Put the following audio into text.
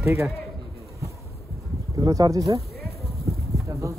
ठीक है, कितना चार्जेस है?